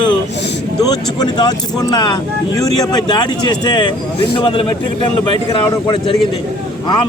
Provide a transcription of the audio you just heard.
దోచుకుని దాచుకున్న యూరియాపై దాడి చేస్తే 200 మెట్రిక్ టన్నులు బయటకు రావడం కూడా జరిగింది. ఆ.